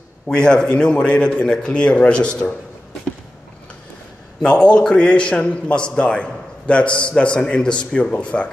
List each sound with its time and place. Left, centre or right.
0.3 s a man's voice: centre
4.4 s a man's voice: centre